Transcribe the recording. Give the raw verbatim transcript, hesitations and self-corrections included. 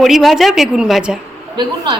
বড়ি ভাজা, বেগুন ভাজা। বেগুন নয়।